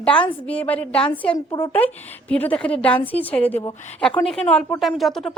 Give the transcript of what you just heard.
Dance, বিয়ে বাড়ির ডান্সই আমি পুরোটাই ভিডিওতে খালি ডান্সই ছেড়ে দেবো। এখন এখানে অল্পটা আমি যতটা।